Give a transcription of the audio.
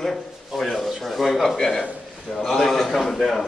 Oh, yeah, that's right. Going up, yeah. Yeah, I'm thinking coming down.